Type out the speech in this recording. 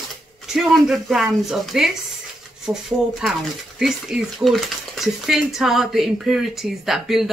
200 grams of this for £4. This is good to filter the impurities that build